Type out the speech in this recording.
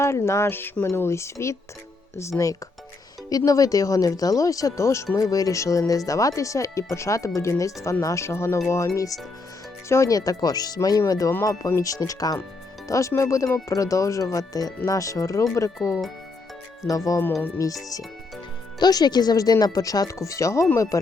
Наш минулий світ зник. Відновити його не вдалося, тож ми вирішили не здаватися і почати будівництво нашого нового міста. Сьогодні також з моїми двома помічничками. Тож ми будемо продовжувати нашу рубрику в новому місці. Тож, як і завжди, на початку всього ми